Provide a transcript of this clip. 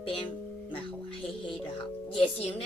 邊咪黑黑的哈，也行。